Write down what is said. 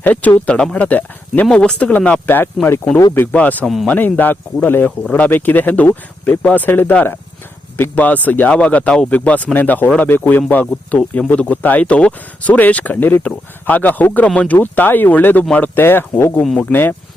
ಹೆಚ್ಚು ತಡ ಮಾಡದೆ ನಿಮ್ಮ ವಸ್ತುಗಳನ್ನ ಪ್ಯಾಕ್ ಮಾಡಿಕೊಂಡು ಬಿಗ್ ಬಾಸ್ ಮನೆಯಿಂದ ಕೂಡಲೇ ಹೊರಡಬೇಕಿದೆ ಎಂದು ಬಿಗ್ ಬಾಸ್ ಹೇಳಿದ್ದಾರೆ. ಬಿಗ್ ಬಾಸ್ ಯಾವಾಗ ತಾವು ಬಿಗ್ ಬಾಸ್ ಮನೆಯಿಂದ ಹೊರಡಬೇಕು ಎಂಬುದು ಗೊತ್ತಾಯಿತು, ಸುರೇಶ್ ಕಣ್ಣೀರಿಟ್ಟರು. ಆಗ ಉಗ್ರಂ ಮಂಜು, ತಾಯಿ ಒಳ್ಳೇದು ಮಾಡುತ್ತೆ, ಹೋಗು ಮಗ್ನೆ.